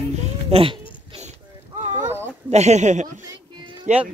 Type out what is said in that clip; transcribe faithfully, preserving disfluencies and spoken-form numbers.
Cool. Well, thank you. Yep.